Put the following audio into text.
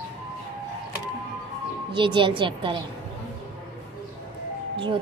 ये jail check करें, ये।